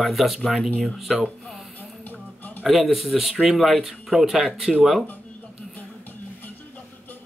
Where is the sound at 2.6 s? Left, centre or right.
Centre.